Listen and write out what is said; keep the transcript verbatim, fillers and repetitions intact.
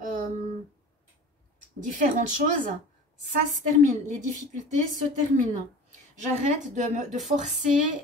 euh, différentes choses, ça se termine. Les difficultés se terminent. J'arrête de, me, de forcer.